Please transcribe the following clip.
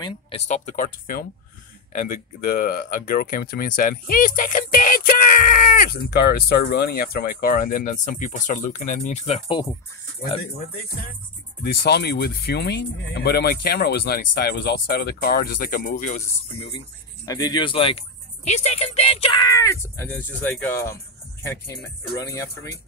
I stopped the car to film, and a girl came to me and said, "He's taking pictures!" And car started running after my car, and then some people started looking at me and like, "Oh." What they say? They saw me with filming, but my camera was not inside. It was outside of the car, just like a movie. I was just moving, and they just like, "He's taking pictures!" And then it's just like, kind of came running after me.